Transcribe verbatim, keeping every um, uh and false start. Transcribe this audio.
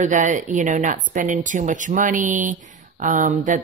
That, you know, not spending too much money, um, that